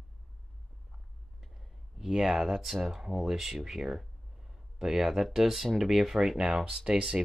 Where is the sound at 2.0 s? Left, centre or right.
Centre.